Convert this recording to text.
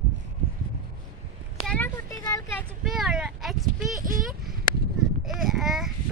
ചില കുട്ടികൾക്ക് HPE.